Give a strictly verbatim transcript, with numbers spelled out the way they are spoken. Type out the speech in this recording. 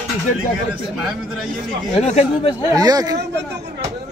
أنا كندوي صحيح. ياك.